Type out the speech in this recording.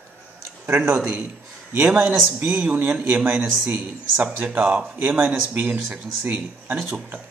రెండోది A minus B union A minus C subset of A minus B intersection C అని చూపుట.